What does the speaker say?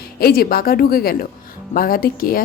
এই যে বাঘা ঢুকে গেল, বাঘাতে কে।